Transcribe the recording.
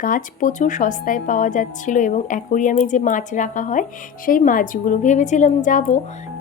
গাছ প্রচুর সস্তায় পাওয়া যাচ্ছিল এবং অ্যাকোরিয়ামে যে মাছ রাখা হয় সেই মাছগুলো ভেবেছিলাম যাব।